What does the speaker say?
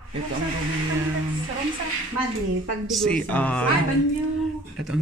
Ito ang room niya. Madi, pag CR. Ito ang